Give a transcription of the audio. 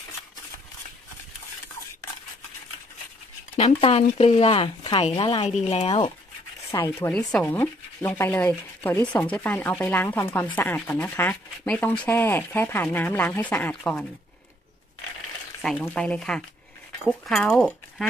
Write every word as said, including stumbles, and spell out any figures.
น้ำตาลเกลือไข่ละลายดีแล้ว ใส่ถั่วลิสงลงไปเลย ถั่วลิสงเจ๊ปานเอาไปล้างทำความสะอาดก่อนนะคะ ไม่ต้องแช่ แค่ผ่านน้ำล้างให้สะอาดก่อน ใส่ลงไปเลยค่ะ คลุกเคล้าให